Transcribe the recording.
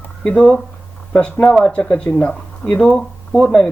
ಇದು ಪ್ರಶ್ನವಾಚಕ ಚಿಹ್ನ, ಇದು ಪೂರ್ಣ.